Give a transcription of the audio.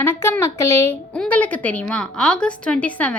வணக்கம் மக்களே, உங்களுக்கு தெரியுமா ஆகஸ்ட் 27.